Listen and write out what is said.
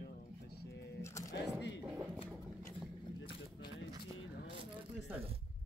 هستی. سلام.